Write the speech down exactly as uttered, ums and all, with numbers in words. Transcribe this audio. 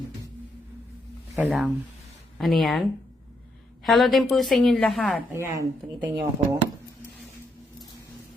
Teka lang. Ano yan? Hello din po sa inyong lahat. Ayan, pakita niyo ako.